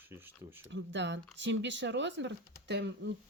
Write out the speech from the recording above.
6 штучок. Да. Чим більше розмір, тим.